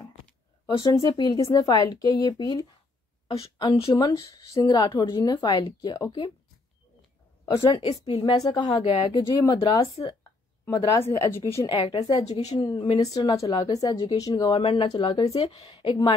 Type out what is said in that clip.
और स्टूडेंट्स ये अपील किसने फाइल किया? ये अपील अंशुमन सिंह राठौर जी ने फाइल किया। ओके, और स्टूडेंट इस अपील में ऐसा कहा गया है कि जो ये मद्रास एजुकेशन एक्ट है, इसे एजुकेशन मिनिस्टर ना चलाकर, इसे एजुकेशन गवर्नमेंट ना चलाकर, इसे एक।